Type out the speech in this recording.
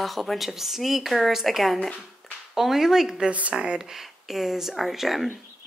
A whole bunch of sneakers. Again, only like this side is our gym.